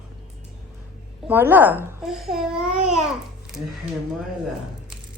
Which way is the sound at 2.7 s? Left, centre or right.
Right.